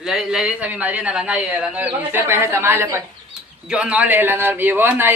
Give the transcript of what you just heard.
Le dice a mi madrina, la Naye, la Normi, usted pues ese tamales, pues. Yo no le la Normi, y vos, Naye.